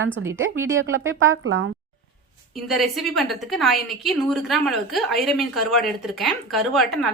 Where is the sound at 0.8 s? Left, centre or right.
Right.